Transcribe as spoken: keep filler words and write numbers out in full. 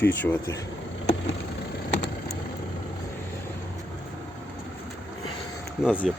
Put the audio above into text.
Підсвічувати. У нас є.